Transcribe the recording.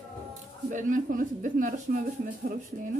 بعد ما نكونوا ثبتنا الرشمه باش ما تهربش لينا.